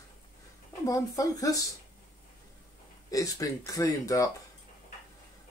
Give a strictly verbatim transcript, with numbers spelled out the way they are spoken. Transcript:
Come on, focus. It's been cleaned up.